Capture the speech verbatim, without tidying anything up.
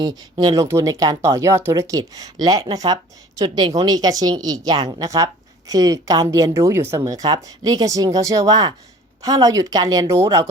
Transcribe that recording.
เงินลงทุนในการต่อยอดธุรกิจและนะครับจุดเด่นของลีกาชิงอีกอย่างนะครับ คือการเรียนรู้อยู่เสมอครับลีกาชิงเขาเชื่อว่า ถ้าเราหยุดการเรียนรู้เรา